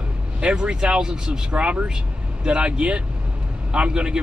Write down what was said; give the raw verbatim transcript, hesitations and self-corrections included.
Every thousand subscribers that I get, I'm gonna give